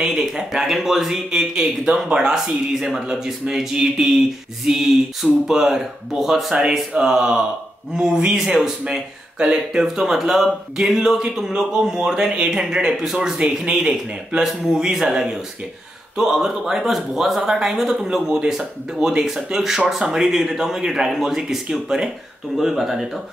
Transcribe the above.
नहीं देखा है, ड्रैगन बॉल जी एक एकदम बड़ा सीरीज है, मतलब जिसमें GT, Z, super, बहुत सारे मूवीज है उसमें कलेक्टिव। तो मतलब गिन लो कि तुम लोग को more than 800 episodes देखने ही देखने हैं, प्लस मूवीज अलग है उसके। तो अगर तुम्हारे पास बहुत ज्यादा टाइम है तो तुम लोग वो देख सकते हो। एक शॉर्ट समरी दे देता हूँ मैं कि ड्रैगन बॉल जी किसके ऊपर है, तुमको भी बता देता हूँ।